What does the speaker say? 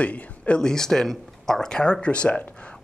At least in our character set.